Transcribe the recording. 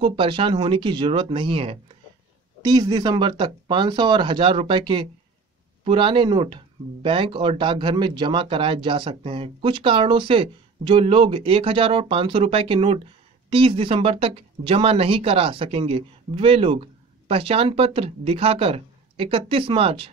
परेशान होने की ज़रूरत नहीं है। 30 दिसंबर तक 500 और 1000 रुपये के पुराने नोट बैंक और डाकघर में जमा कराए जा सकते हैं। कुछ कारणों से जो लोग 1000 और 500 रुपये के नोट 30 दिसंबर तक जमा नहीं करा सकेंगे, वे लोग पहचान पत्र दिखाकर 31 मार्च।